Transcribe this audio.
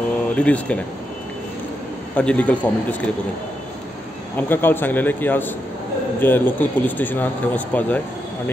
Release केलें, ताजी legal formalities कितें करून. आमकां काल सांगलेलें की आज जे local police station आहा थंय वचपा जाय. आनी.